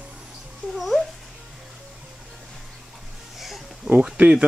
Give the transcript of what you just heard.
Ух ты, ты